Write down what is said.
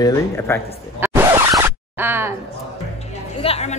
Really? I practiced it. We got Armando.